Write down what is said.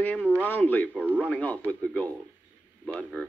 Him roundly for running off with the gold. But her